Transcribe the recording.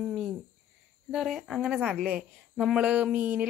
മീൻ എന്താ പറയുക, അങ്ങനെ സാധനമല്ലേ നമ്മൾ മീനിൽ.